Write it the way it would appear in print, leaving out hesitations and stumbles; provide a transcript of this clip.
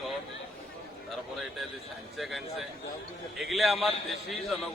তারপরে এটা সাইন্সে কাইন্সে এগুলো আমার দেশি জনগোষ্ঠী।